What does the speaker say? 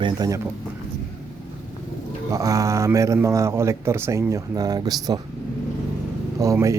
Benta niya po. Baka meron mga collector sa inyo na gusto o may.